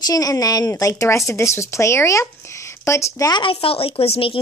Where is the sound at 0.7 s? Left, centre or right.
Left.